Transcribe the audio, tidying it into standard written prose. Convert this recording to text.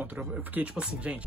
Eu fiquei tipo assim, gente,